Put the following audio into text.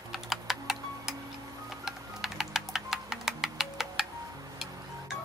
(no speech)